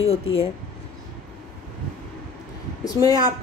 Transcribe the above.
होती है। इसमें आप।